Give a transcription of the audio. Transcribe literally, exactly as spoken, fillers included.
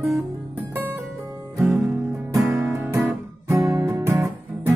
(no speech)